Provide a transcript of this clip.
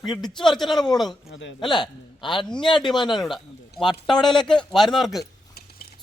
പിടിച്ചു പറിച്ചിട്ടാണ് പോണത് അല്ലേ? അന്യ ഡിമാൻഡാണ് ഇവിടെ. വട്ടവടയിലേക്ക് വരുന്നവർക്ക്.